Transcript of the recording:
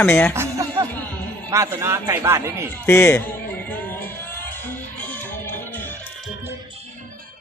แหม มาตัวเนาะ ใกล้บ้านเด้นี่ ติ